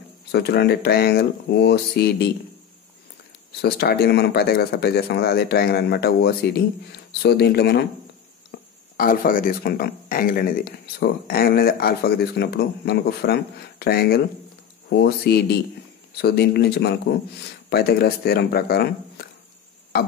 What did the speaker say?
So చూడండి, triangle OCD. So స్టార్టింగ్లో మనం పైథాగరస్ అప్లై చేస్తాం కదా, అదే ట్రయాంగిల్ అనమాట OCD. So దీంట్లో మనం ఆల్ఫాగా తీసుకుంటాం యాంగిల్ అనేది. సో యాంగిల్ అనేది ఆల్ఫాగా తీసుకున్నప్పుడు మనకు from triangle OCD, so దీంట్లో నుంచి మనకు పైథాగరస్ థియరం ప్రకారం.